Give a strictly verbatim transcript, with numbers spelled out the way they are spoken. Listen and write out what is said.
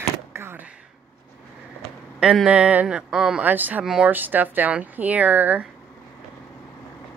God. And then, um, I just have more stuff down here.